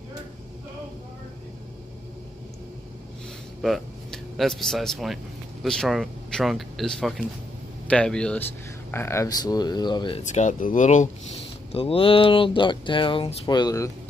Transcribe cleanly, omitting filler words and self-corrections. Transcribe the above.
But that's besides the point. This trunk is fucking fabulous. I absolutely love it. It's got the little ducktail spoiler.